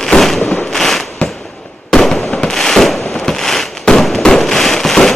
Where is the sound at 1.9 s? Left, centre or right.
Centre.